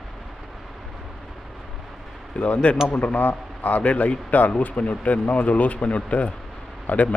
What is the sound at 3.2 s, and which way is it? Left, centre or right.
Speech, left.